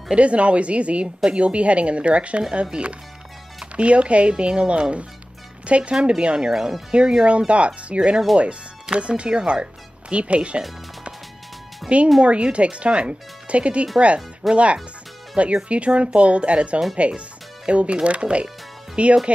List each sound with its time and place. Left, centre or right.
0.1 s speech: right
12.2 s speech: right